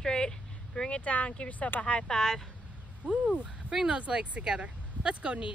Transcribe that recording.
Straight, bring it down, give yourself a high five. Woo, bring those legs together. Let's go knee.